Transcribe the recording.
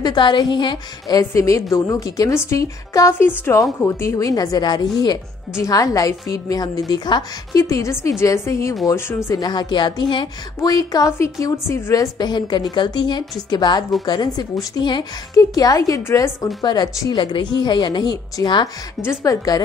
बिता रहे हैं। ऐसे में दोनों की केमिस्ट्री काफी स्ट्रॉन्ग होती हुई नजर आ रही है। जी हाँ, लाइव फीड में हमने देखा कि तेजस्वी जैसे ही वॉशरूम से नहा के आती हैं, वो एक काफी क्यूट सी ड्रेस पहन कर निकलती हैं, जिसके बाद वो करण से पूछती हैं कि क्या ये ड्रेस उन पर अच्छी लग रही है या नहीं। जी हाँ, जिस पर करण